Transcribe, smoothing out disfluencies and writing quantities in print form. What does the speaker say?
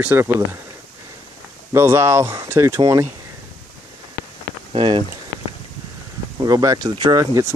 Set up with a Belleisle 220, and we'll go back to the truck and get some